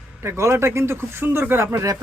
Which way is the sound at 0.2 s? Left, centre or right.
Right.